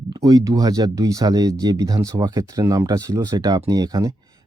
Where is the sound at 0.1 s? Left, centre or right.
Centre.